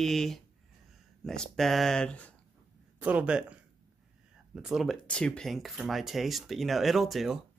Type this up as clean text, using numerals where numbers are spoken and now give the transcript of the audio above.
Nice bed. It's a little bit too pink for my taste, but you know, it'll do.